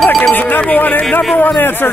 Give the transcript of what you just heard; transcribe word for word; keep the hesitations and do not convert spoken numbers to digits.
Look, it was the number one, number one answer.